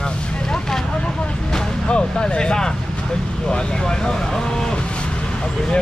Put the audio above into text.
老板，我要花枝丸。好，等下。啥？花枝丸。好。啊，